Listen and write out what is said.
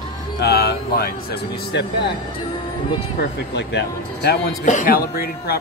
Line. So when you step back, it looks perfect like that one. That one's been calibrated properly.